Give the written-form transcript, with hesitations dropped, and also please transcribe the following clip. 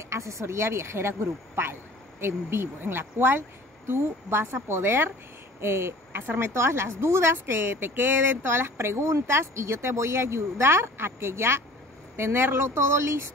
Asesoría viajera grupal en vivo, en la cual tú vas a poder hacerme todas las dudas que te queden, todas las preguntas, y yo te voy a ayudar a que ya tenerlo todo listo.